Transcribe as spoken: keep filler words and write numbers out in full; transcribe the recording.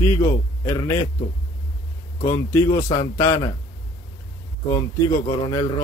Contigo, Ernesto. Contigo, Santana. Contigo, Coronel.